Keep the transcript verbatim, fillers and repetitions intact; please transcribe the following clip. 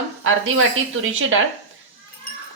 अर्धी वाटी तुरीची डाळ.